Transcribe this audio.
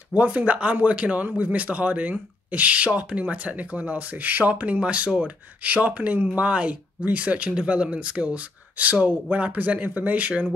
One thing that I'm working on with Mr. Harding is sharpening my technical analysis, sharpening my sword, sharpening my research and development skills. So when I present information,